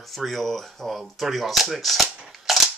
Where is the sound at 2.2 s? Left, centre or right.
Centre.